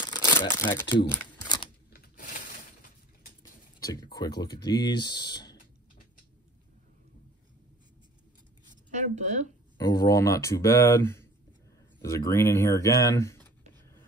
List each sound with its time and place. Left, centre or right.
0.1 s crumpling: centre
1.9 s a sound: left
3.8 s speech: centre
8.9 s speech: right
9.8 s speech: centre